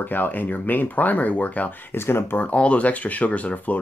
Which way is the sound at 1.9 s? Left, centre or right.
Left.